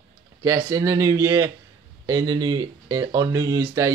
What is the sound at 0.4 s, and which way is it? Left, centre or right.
Speech, centre.